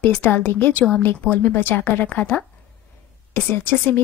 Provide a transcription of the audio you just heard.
Paste डाल देंगे जो हमने एक बाउल में बचा कर रखा था। इसे अच्छे से।